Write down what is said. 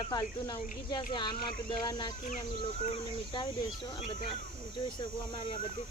ફાલતુના ઉગી જશે. આમાં તો દવા નાખીને અમે લોકોને મિટાવી દેશું. આ બધા જોઈ શકો, અમારી આ બધી.